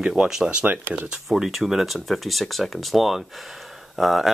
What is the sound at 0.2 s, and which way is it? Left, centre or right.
Speech, centre.